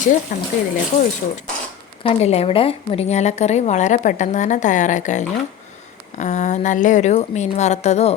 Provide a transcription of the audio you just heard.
നമുക്ക് ഇതിലേക്ക് ഒഴിച്ചു കൊടുക്കാം. കണ്ടില്ലേ, ഇവിടെ മുരിങ്ങയിലക്കറി വളരെ പെട്ടെന്ന് തന്നെ തയ്യാറായി കഴിഞ്ഞു. നല്ലൊരു മീൻ വറുത്തതോ.